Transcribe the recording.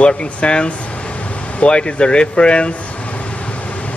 Working sense, white is the reference.